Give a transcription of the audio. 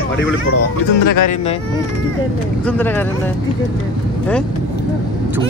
അടിപൊളി പടമാ. ഇതെന്തിനാ കാര്യം? ഇതെന്തിനാ കാര്യം?